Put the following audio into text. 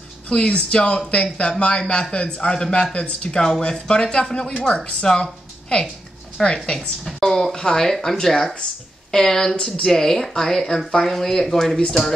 Please don't think that my methods are the methods to go with, but it definitely works, so hey. All right, thanks. Oh, hi, I'm Jax, and today I am finally going to be starting.